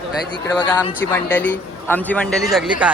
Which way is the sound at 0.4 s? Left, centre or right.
Centre.